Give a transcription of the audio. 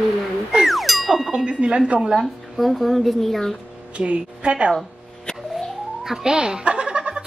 Hong Kong Disneyland, Kong lang? Hong Kong Disneyland. Okay. Kettle. Kape.